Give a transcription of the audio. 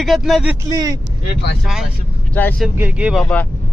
नाही दिसली. ट्रायसेप घे घे बाबा.